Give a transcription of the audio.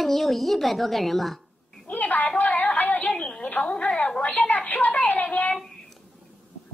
你有100多个人吗？ 100多人，还有些女同志。我现在车队那边。